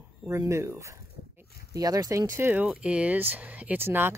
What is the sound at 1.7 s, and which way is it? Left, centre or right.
Speech, right.